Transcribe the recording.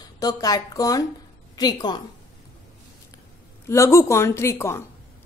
તો કાટકોણ ત્રિકોણ, લઘુકોણ ત્રિકોણ.